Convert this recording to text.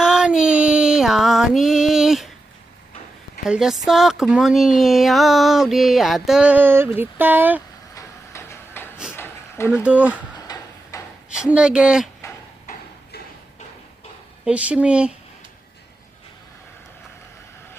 아니, 아니. 잘 잤어? Good morning이에요. 우리 아들, 우리 딸. 오늘도 신나게 열심히.